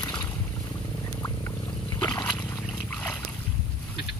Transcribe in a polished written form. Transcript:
(no speech)